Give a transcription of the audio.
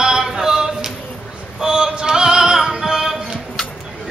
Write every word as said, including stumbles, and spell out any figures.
Lónìí, ó tọ́nà.